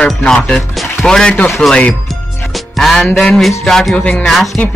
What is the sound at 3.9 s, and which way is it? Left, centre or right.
Speech, centre.